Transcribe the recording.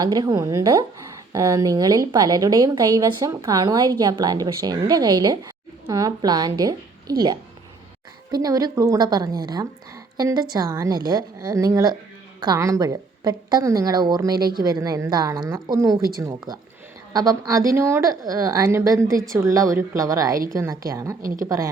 ആഗ്രഹമുണ്ട്. നിങ്ങളിൽ പലരുടെയും കൈവശം കാണുമായിരിക്കും ആ പ്ലാന്റ്. പക്ഷേ എന്റെ കയ്യിൽ ആ പ്ലാന്റ് ഇല്ല. പിന്നെ ഒരു ക്ലൂ കൂടെ പറഞ്ഞുതരാം. എന്റെ ചാനൽ നിങ്ങൾ കാണുമ്പോൾ പെട്ടെന്ന് നിങ്ങളുടെ ഓർമ്മയിലേക്ക് വരുന്ന എന്താണെന്ന് ഒന്ന് ഊഹിച്ച് നോക്കുക. അപ്പം അതിനോട് അനുബന്ധിച്ചുള്ള ഒരു ഫ്ലവർ ആയിരിക്കും എന്നൊക്കെയാണ് എനിക്ക് പറയാൻ.